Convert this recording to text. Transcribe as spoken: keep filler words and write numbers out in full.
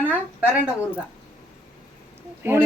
பிரண்டை ஊறுகாய்.